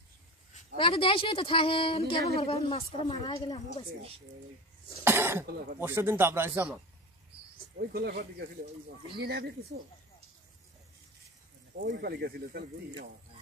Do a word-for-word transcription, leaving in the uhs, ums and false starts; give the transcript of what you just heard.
রাতে দেয় শুয়ে তো থাকে, কেন মারবা? মাছ করে মারা গেলে আমি বাঁচি। পরশু দিন তারপর আসে আমার। ওই খোলা ফাটি গেছিল, ওই কিছু ওই পালি গেছিল তাহলে।